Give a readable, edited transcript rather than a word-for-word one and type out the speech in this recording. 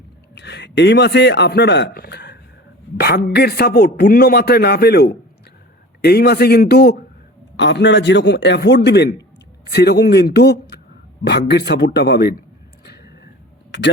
এই মাসে আপনারা ভাগ্যের সাপোর্ট পূর্ণ মাত্রায় না পেলেও এই মাসে কিন্তু আপনারা যেরকম এফোর্ট দিবেন সেরকম কিন্তু ভাগ্যের সাপোর্টটা পাবেন।